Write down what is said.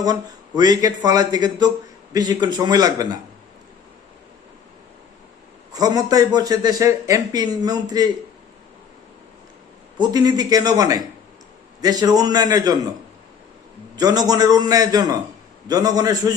জনগণ উইকেট ফালাইতে কিন্তু বেশিক্ষণ সময় লাগবে না। ক্ষমতায় বসে দেশের এমপি মন্ত্রী প্রতিনিধি কেন বানায়? দেশের উন্নয়নের জন্য, জনগণের উন্নয়নের জন্য, জনগণের সুযোগ।